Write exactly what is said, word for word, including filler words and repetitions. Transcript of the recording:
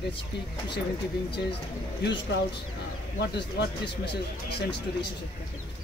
Speak to seventy being chased, huge crowds. Uh, what does what this message sends to the issues of cricket?